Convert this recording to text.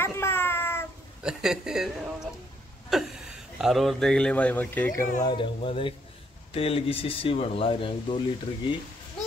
और देख ले भाई, मैं के करण लाग रहा हूँ, मैं देख तेल की शीशी भरण लाग रहा हूँ 2 लीटर की।